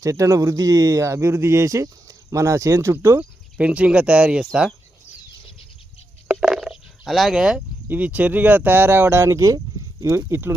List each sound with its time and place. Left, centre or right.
0.0 s speech: right
3.2 s speech: centre
6.4 s a sound: centre
7.9 s speech: right